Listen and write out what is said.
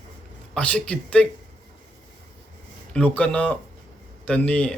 असे कित्येक लोकांना त्यांनी.